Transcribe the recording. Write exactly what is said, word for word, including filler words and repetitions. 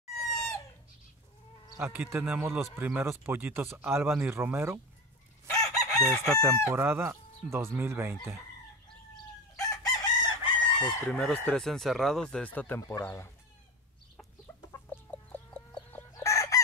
Aquí tenemos los primeros pollitos Albany Romero de esta temporada dos mil veinte. Los primeros tres encerrados de esta temporada.